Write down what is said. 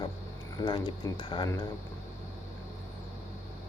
ครับล่างจะเป็นฐานนะครับ